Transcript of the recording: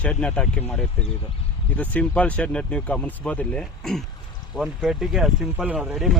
Shed net ಹಾಕಿ ಮಾಡಿರ್ತೀವಿ. ಇದು simple shed net. ನೀವು ಗಮನಿಸ್ಬೋದು ಇಲ್ಲಿ ಒಂದು ಬೆಡ್ಡಿಗೆ ಸಿಂಪಲ್ ರೆಡಿಮೇಡ್.